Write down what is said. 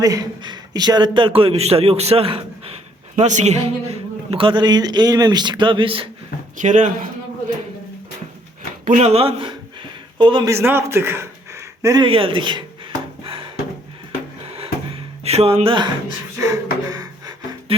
Abi işaretler koymuşlar yoksa nasıl ki Ben yine de bulurum. bu kadar eğilmemiştik la biz. Kerem Hayatımda bu kadar eğlendim. Bu ne lan? Oğlum biz ne yaptık? Nereye geldik? Şu anda Hiçbir şey oldu ya.